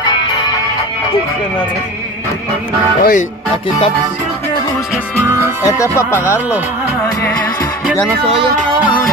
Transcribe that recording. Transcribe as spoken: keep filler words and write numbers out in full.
Oye, aquí está. Este es para apagarlo. Ya no se oye.